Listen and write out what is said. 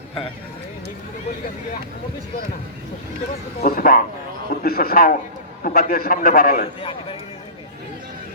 উসমান, উদ্দেশ্য শাওন, টুকা দিয়ে সামনে বাড়ালেন।